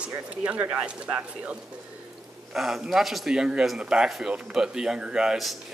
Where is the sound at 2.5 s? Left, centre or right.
Centre.